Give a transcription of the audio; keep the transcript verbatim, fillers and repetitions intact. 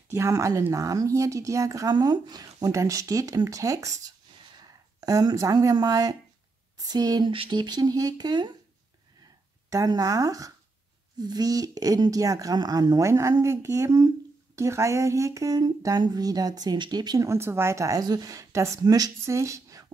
Die haben alle Namen hier, die Diagramme. Und dann steht im Text, ähm, sagen wir mal, zehn Stäbchen häkeln. Danach, wie in Diagramm A neun angegeben, die Reihe häkeln, dann wieder zehn Stäbchen und so weiter. Also das mischt sich.